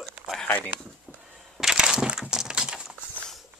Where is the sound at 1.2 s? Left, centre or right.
Centre.